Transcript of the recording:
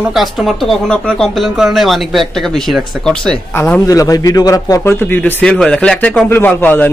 কোনো কাস্টমার তো কখনো আপনার কমপ্লেন করে নাই মানিক ভাই 1 টাকা বেশি রাখছে, করছে? আলহামদুলিল্লাহ ভাই, ভিডিও করার পর পরই তো ভিডিও সেল হয়ে যায়, খালি একটাই কমপ্লেন মাল পাওয়া যায়।